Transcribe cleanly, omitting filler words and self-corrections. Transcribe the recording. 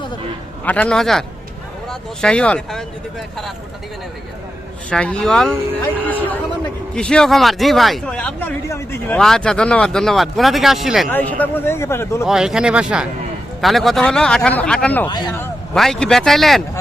58,000। শাহিওয়াল, শাহিওয়াল কৃষি ও খামার। জি ভাই। আপনার ভিডিও আমি দেখি। ও আচ্ছা, ধন্যবাদ ধন্যবাদ। কোথা থেকে আসছিলেন? ও, এখানে বাসা। তাহলে কত হলো? 58, 58। ভাই কি বেচাইলেন?